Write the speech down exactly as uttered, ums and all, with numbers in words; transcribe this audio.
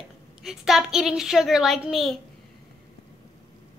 Stop eating sugar like me.